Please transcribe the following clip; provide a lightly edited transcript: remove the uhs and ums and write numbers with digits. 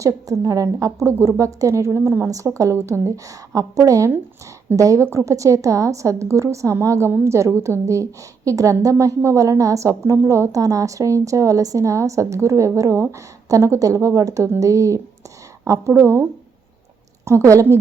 చెప్తున్నాడండి. అప్పుడు గురుభక్తి అనేటువంటి మన మనసులో కలుగుతుంది. అప్పుడే దైవ కృపచేత సద్గురు సమాగమం జరుగుతుంది. ఈ గ్రంథ మహిమ వలన స్వప్నంలో తాను ఆశ్రయించవలసిన సద్గురు ఎవరో తనకు తెలుపబడుతుంది. అప్పుడు ఒకవేళ మీ